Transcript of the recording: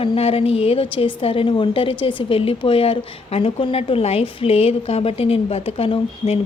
అన్నారని ఏదో చేస్తారని ఒంటరి చేసి వెళ్ళిపోయారు. అనుకున్నట్టు లైఫ్ లేదు కాబట్టి నేను బతకను, నేను.